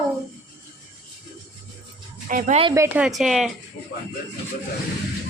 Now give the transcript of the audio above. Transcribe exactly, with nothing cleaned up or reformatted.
એ ભાઈ બેઠો છે.